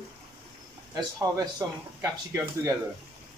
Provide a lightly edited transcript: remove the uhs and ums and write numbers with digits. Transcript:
Let's harvest some capsicum together.